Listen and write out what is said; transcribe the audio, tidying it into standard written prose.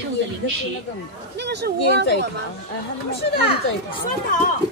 的零食。那个是无花果吗？不是的，酸桃。